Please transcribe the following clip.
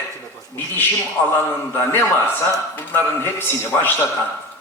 Bilişim alanında ne varsa bunların hepsini başlatan.